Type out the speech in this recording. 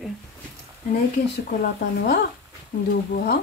هنايا كاين شوكولاتة noire ندوبوها.